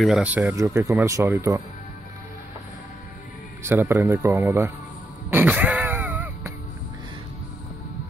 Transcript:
Arriverà Sergio che come al solito se la prende comoda.